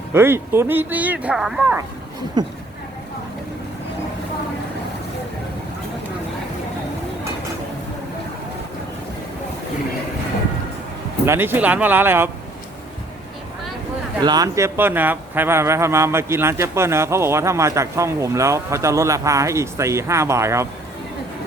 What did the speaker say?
เฮ้ย ตัวนี้ดีแถมอ่ะ ร้านนี้ชื่อร้านว่าร้านอะไรครับ ร้านเจเปิลนะครับ ใครผ่านไปผ่านมามากินร้านเจเปิลนะครับเขาบอกว่าถ้ามาจากช่องผมแล้วเขาจะลดราคาให้อีก4-5 บาทครับ